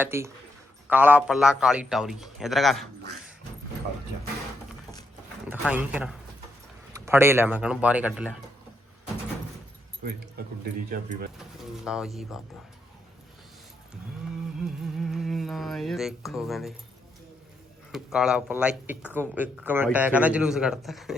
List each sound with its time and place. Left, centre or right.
0.0 s speech: centre
5.5 s speech: centre
10.9 s speech: right
11.3 s speech: centre
14.6 s music: centre
17.9 s speech: centre